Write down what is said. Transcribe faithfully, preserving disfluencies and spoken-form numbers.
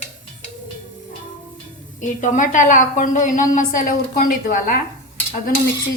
ಈ ಟೊಮೆಟೊ ಎಲ್ಲ ಹಾಕ್ಕೊಂಡು ಇನ್ನೊಂದು ಮಸಾಲೆ ಹುರ್ಕೊಂಡಿದ್ವಲ್ಲ, ಅದನ್ನು ಮಿಕ್ಸಿ.